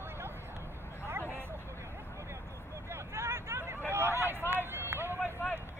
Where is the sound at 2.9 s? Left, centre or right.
Right.